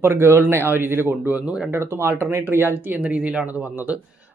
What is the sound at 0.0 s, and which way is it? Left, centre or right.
Speech, right.